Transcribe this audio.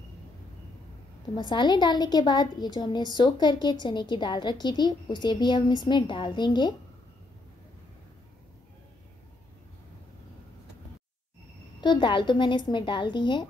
तो मसाले डालने के बाद ये जो हमने सोक करके चने की दाल रखी थी उसे भी हम इसमें डाल देंगे। तो दाल तो मैंने इसमें डाल दी है।